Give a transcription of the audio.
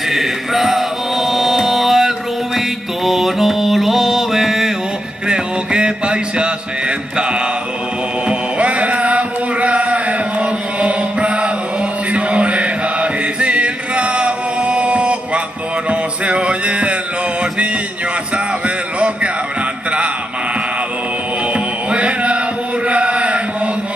Sin rabo. Al rubito no lo veo, creo que país se ha sentado. Buena burra hemos comprado, sin orejas y sin rabo. Cuando no se oyen los niños, a saber lo que habrán tramado. Buena burra hemos